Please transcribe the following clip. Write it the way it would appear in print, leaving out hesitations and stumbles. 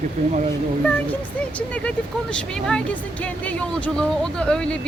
Benim arayla oyunculuk. Ben kimse için negatif konuşmayayım. Herkesin kendi yolculuğu. O da öyle bir